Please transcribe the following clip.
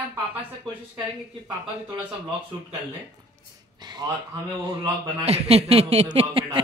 हम पापा से कोशिश करेंगे कि पापा भी थोड़ा सा व्लॉग शूट कर लें और हमें वो व्लॉग बना के भेज दें, हम अपने व्लॉग में डाल।